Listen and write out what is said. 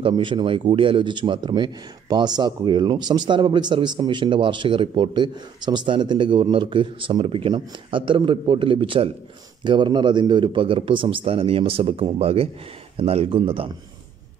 കമ്മീഷനുമായി കൂടിയാലോചിച്ച് മാത്രമേ പാസ്സാക്കുകയുള്ളൂ. സംസ്ഥാന പബ്ലിക് സർവീസ് കമ്മീഷന്റെ വാർഷിക റിപ്പോർട്ട് സംസ്ഥാനത്തിന്റെ ഗവർണർക്ക് സമർപ്പിക്കണം. അത്തരം റിപ്പോർട്ട് ലഭിച്ചാൽ ഗവർണർ അതിന്റെ ഒരു പകർപ്പ് സംസ്ഥാന നിയമസഭയ്ക്ക് മുമ്പാകെ നൽകുന്നതാണ്.